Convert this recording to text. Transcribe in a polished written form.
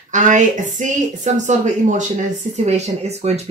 I see some sort of emotional situation is going to be.